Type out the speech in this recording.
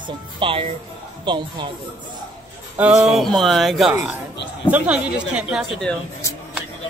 Some fire Foamposites. Oh my God. Sometimes you just can't pass a deal.